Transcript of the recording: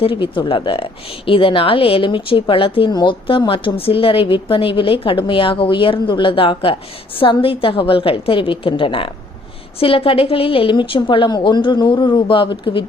தெரிவித்துள்ளது. இதனால் எலுமிச்சை பழத்தின் மொத்த மற்றும் சில்லறை விற்பனை விலை கடுமையாக உயர்ந்துள்ளதாக சந்தை தகவல்கள் தெரிவிக்கின்றன. சில கடைகளில் எலுமிச்சம் பழம் ஒன்று 100 ரூபாவிற்கு.